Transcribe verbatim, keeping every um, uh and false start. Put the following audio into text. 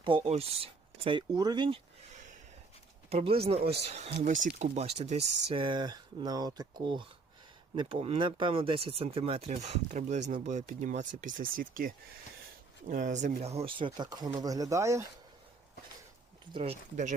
По ось цей уровень. Приблизно ось ви сітку бачите, десь е, на отаку, не пом- напевно, десять сантиметрів приблизно буде підніматися після сітки е, земля. Ось так воно виглядає. Тут даже